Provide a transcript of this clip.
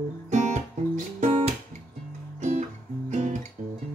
(no speech)